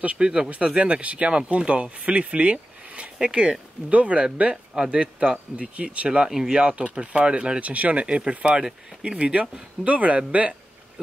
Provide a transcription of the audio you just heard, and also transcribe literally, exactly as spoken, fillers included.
Spedito da questa azienda che si chiama appunto Fli Fli e che dovrebbe, a detta di chi ce l'ha inviato per fare la recensione e per fare il video, dovrebbe